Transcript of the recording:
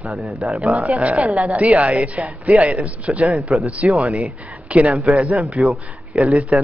Din id-darba. Imma tiegħek x'kellha da Tiegħi, speċjalment produzzjoni, kien hemm pereżempju kelli.